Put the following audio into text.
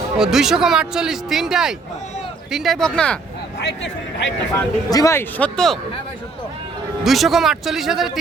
ও 200 কম 48, তিনটাই তিনটাই বকনা। জি ভাই, সত্য? 200 কম 48,000।